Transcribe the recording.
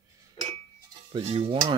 But you want